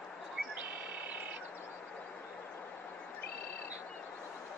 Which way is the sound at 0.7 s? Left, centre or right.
Right.